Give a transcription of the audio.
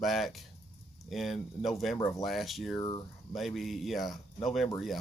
Back in November of last year, maybe, yeah, November, yeah.